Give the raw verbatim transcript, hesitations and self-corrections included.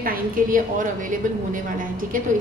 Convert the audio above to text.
Time के लिए और अवेलेबल होने वाला है, ठीक है। तो।